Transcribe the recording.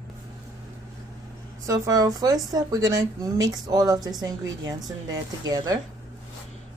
So for our first step, we're gonna mix all of these ingredients in there together.